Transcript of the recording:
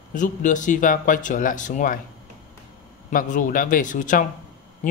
Giúp đưa Shiva quay trở lại xứ ngoài. Mặc dù đã về xứ trong, nhưng.